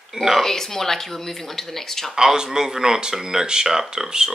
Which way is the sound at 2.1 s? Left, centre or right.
Centre.